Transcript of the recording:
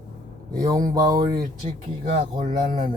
용바울이 찍기가 곤란하네.